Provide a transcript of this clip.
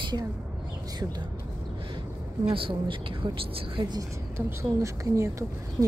Я сюда. На солнышке хочется ходить. Там солнышка нету.